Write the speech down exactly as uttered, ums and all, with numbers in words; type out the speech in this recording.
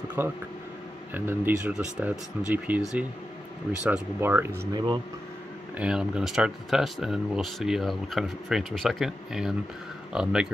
The clock, and then these are the stats in G P U Z. Resizable bar is enabled, and I'm gonna start the test, and we'll see uh, what kind of frames per second and uh, mega.